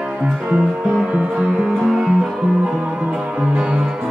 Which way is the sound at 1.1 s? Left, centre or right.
Centre.